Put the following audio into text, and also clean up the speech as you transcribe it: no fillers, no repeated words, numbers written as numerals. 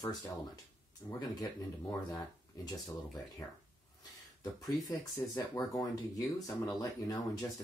First element. And we're going to get into more of that in just a little bit here. The prefixes that we're going to use, I'm going to let you know in just a